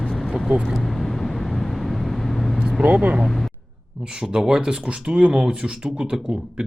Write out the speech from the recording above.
Упаковка. Спробуємо. Ну що, давайте скуштуємо оцю штуку таку. Під